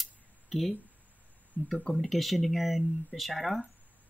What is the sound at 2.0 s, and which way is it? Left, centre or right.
Speech, centre.